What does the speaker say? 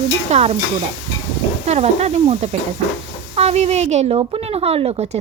ఇది కారం కూడా. తర్వాత అది మూత పెట్టేసాను. అవి వేగేలోపు నేను హాల్లోకి వచ్చేసాను.